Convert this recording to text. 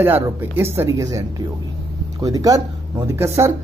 रुपए, इस तरीके से एंट्री होगी। कोई दिक्कत? नो दिक्कत सर।